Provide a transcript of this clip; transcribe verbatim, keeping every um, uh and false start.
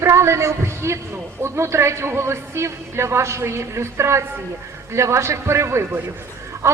Брали необхідну одну третю голосів для вашої люстрації, для ваших перевиборів.